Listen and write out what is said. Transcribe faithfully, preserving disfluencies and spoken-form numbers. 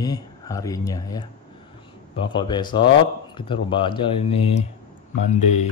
Harinya ya. Bahwa kalau besok kita rubah aja ini Monday.